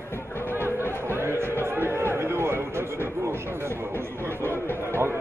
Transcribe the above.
Vidi ovaj, ovo će biti šansu.